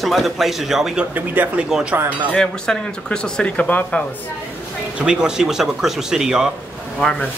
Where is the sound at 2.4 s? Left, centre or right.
Centre.